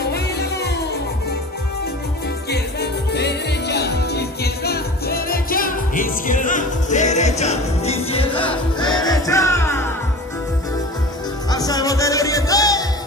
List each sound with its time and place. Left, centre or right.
0.0 s music: left
2.5 s music: left; by 9.8 s centre
11.5 s music: centre